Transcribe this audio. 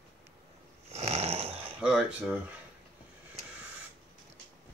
Alright, so.